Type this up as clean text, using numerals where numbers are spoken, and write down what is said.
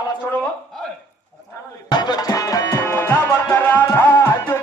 చూడవు. నా వద్దరారా.